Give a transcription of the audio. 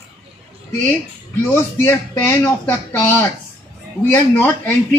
They close their pan of the cars. We are not entering.